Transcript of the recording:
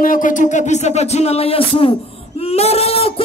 Yako juu kabisa kwa jina la Yesu. Mara ya.